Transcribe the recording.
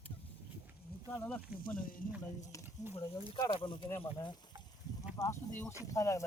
हे काढा लागते पण निवडायचं उघडायचं काढा पण होते नाही मला. आता असू दे, व्यवस्थित खायला लागला.